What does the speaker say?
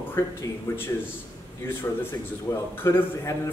Bromocriptine, which is used for other things as well, could have had an